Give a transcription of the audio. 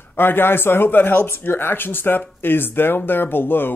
All right, guys, so I hope that helps. Your action step is down there below.